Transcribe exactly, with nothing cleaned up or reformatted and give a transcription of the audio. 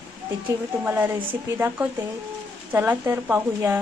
त्याची मी तुम्हाला रेसिपी दाखवते, चला तर पाहूया.